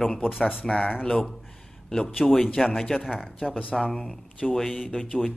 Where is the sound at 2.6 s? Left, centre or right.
Centre.